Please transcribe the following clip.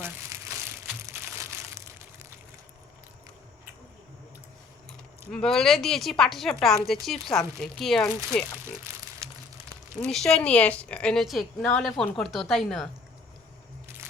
বলে দিয়েছি পাটিসাপটা আনতে, চিপস আনতে, কি আনছে নিশ্চয় নিয়ে এনেছে, না হলে ফোন করতো, তাই না?